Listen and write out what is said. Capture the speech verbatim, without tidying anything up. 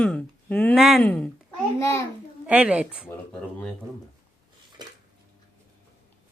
Nen. Nen. Evet. Balıkları bununla yapalım mı?